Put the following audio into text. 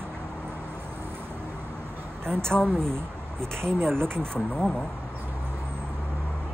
Don't tell me you came here looking for normal.